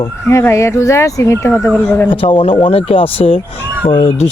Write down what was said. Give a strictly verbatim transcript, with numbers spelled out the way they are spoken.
হ্যাঁ ভাইয়া, রোজা আছি, মিথ্যা কথা বলবো কেন? আচ্ছা, অনে- অনেকে আছে ওই দুই।